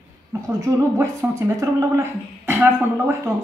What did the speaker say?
نخرجوا له ب1 سنتيمتر ولا واحد، عفوا، ولا 1.5.